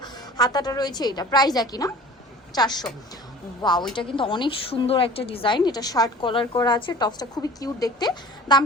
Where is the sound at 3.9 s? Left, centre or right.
Left.